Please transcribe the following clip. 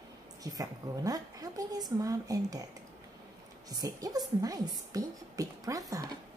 He felt grown up helping his mom and dad. He said it was nice being a big brother.